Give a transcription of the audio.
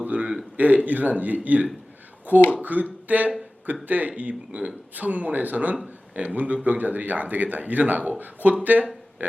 일어난 일, 그때 이 성문에서는 문둥병자들이 안 되겠다 일어나고, 그때.